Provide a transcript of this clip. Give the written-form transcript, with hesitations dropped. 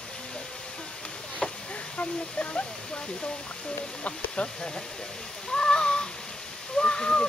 Kann mich ganz kurz hochgeben. Wow.